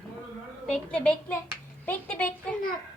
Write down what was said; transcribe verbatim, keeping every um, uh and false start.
Bekle bekle. Bekle bekle.